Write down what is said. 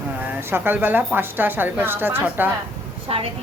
সকালবেলা 5টা, 5:30, 6টা। সাড়ে।